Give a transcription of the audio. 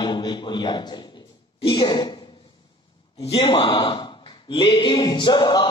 हो गई और ये आई चली गई, ठीक है, ये माना। लेकिन जब